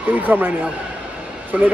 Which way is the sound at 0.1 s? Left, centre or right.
Right.